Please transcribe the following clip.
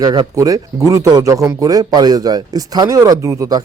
আঘাত করে গুরুতর জখম করে পালিয়ে যায়। স্থানীয়রা দ্রুত তাকে